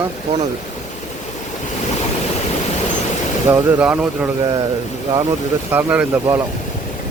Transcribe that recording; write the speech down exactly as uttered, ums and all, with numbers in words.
போனது. அதாவது இராணுவத்தினோட இராணுவத்தினோட சரணடைந்த பாலம்.